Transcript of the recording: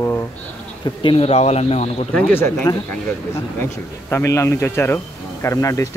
15 రావాలని మేము అనుకుంటున్నాం. Thank you sir, thank you, congratulation, thank you. Tamil Nadu నుంచి వచ్చారు, కరీంనగర్ డిస్ట్రిక్ట్.